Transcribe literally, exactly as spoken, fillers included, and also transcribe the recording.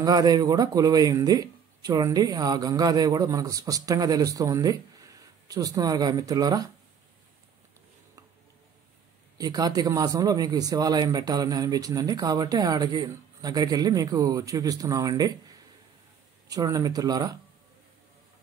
గంగాదేవి కూడా కొలువై ఉంది. చూడండి, ఆ గంగాదేవి కూడా మనకు స్పష్టంగా తెలుస్తూ ఉంది. చూస్తున్నారు కదా మిత్రులారా. ఈ కార్తీక మాసంలో మీకు శివాలయం పెట్టాలని అనిపించిందండి, కాబట్టి ఆడికి దగ్గరికి వెళ్ళి మీకు చూపిస్తున్నామండి. చూడండి మిత్రులారా.